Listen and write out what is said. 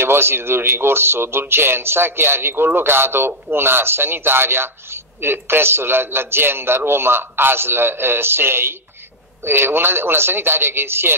Deposito di un ricorso d'urgenza che ha ricollocato una sanitaria presso l'azienda Roma ASL 6, una sanitaria che si è